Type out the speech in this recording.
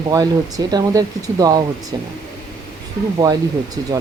Boil হচ্ছে, এটার মধ্যে আর কিছু দেওয়া হচ্ছে না, শুধু বয়েলই হচ্ছে জল।